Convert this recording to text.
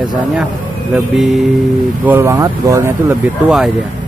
Biasanya lebih gol banget, golnya itu lebih tua dia.